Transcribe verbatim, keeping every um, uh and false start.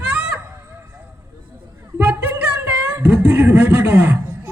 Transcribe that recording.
బొద్దింక అండి. బొద్దింకకి భయపడ్డావా?